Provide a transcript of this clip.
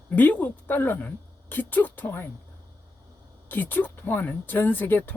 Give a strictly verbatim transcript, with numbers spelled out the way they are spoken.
미국 달러는 기축통화입니다. 기축통화는 전 세계